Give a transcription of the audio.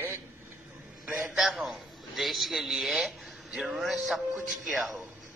बेहतर हो देश के लिए, जिन्होंने सब कुछ किया हो।